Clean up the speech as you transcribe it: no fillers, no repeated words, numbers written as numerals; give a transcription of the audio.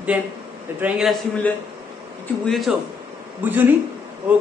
Then the triangle are similar. কিছু বুঝেছো? বুঝোনি?